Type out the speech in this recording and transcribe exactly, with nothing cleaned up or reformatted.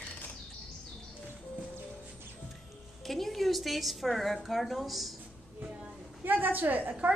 Can you use these for uh, cardinals? Yeah, that's a, a card.